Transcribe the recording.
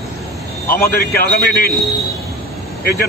আমাদেরকে আগামী দিন এই যে।